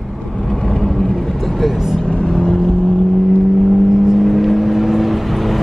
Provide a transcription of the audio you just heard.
Look at this.